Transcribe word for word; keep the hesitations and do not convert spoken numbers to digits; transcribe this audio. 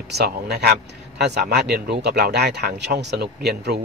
สิบสอง นะครับ ท่านสามารถเรียนรู้กับเราได้ทางช่องสนุกเรียนรู้